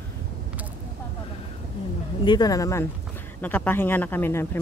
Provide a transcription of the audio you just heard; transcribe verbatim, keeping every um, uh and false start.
Ayan, dito na naman. Nakapahinga na kami ng.